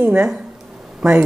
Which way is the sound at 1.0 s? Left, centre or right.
Centre.